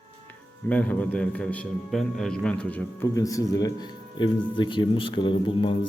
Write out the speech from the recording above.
Merhaba değerli kardeşlerim, ben Ercüment Hoca. Bugün sizlere evinizdeki muskaları bulmanızı